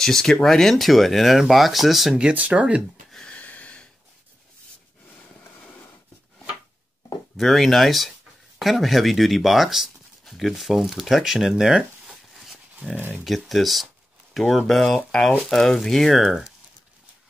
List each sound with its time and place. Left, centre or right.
0.0 s speech: centre
2.1 s speech: right
3.3 s a sound: left
7.3 s speech: centre
12.8 s speech: left
13.2 s speech: centre